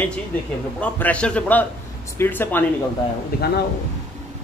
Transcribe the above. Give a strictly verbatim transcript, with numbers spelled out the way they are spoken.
चीज़ देखिए हमने, बड़ा प्रेशर से, बड़ा स्पीड से पानी निकलता है, वो दिखाना।